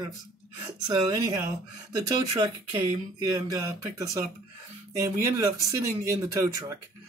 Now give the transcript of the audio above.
So anyhow, the tow truck came and picked us up, and we ended up sitting in the tow truck.